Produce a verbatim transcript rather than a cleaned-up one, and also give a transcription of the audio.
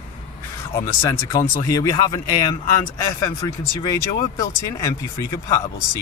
On the center console here we have an A M and F M frequency radio, a built-in M P three compatible C